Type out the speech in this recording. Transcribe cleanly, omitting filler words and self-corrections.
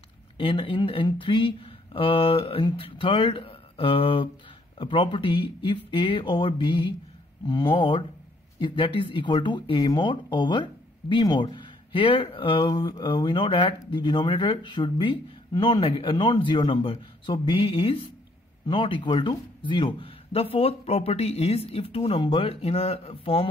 In third property, if A over B mod, that is equal to A mod over B mod. Here we know that the denominator should be non-zero number. So B is not equal to 0. The fourth property is if two numbers in a form